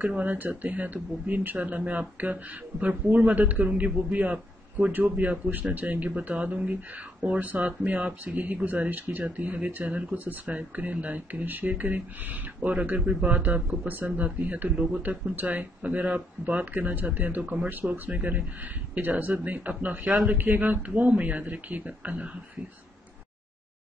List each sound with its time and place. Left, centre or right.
0.0 s speech: right
7.2 s speech: right
13.7 s speech: right